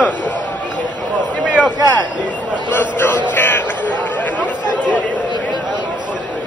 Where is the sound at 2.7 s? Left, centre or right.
Left.